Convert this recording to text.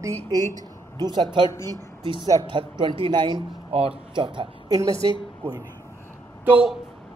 28, दूसरा 30, तीसरा 29 और चौथा इनमें से कोई नहीं। तो।